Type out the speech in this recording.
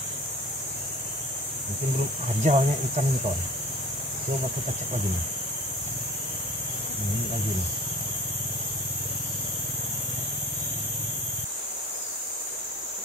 Mungkin belum ajalnya ikan ini kawan. Coba kita cek lagi nih. Ini lagi nih.